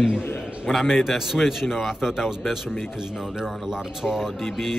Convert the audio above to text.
When I made that switch, you know, I felt that was best for me because, you know, there aren't a lot of tall DBs.